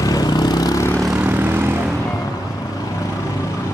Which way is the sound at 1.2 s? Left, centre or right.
Right.